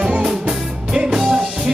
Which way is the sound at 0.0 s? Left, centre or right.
Right.